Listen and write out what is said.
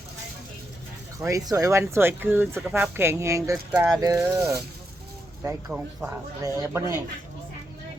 ขอให้สวยวันสวยคืน สุขภาพแข็งแรงเด้อจ้าเด้อ ได้ของฝากแล้วบ่เนี่ย